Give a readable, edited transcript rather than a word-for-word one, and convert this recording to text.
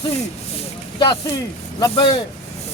80, 85, 90।